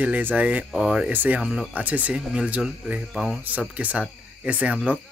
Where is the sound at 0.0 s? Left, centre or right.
Centre.